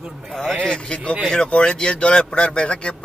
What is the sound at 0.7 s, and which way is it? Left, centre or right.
Speech, centre.